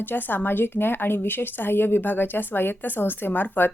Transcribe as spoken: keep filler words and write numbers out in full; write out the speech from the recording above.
सामाजिक न्याय आणि विशेष सहाय्य विभागाच्या स्वायत्त संस्थेमार्फत.